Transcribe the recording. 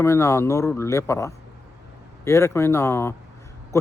రకమైన నోరు లేపరా? ఏ రకమైన?